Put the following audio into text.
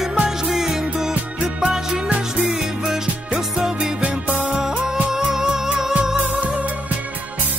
Mais lindo de páginas vivas eu soube inventar.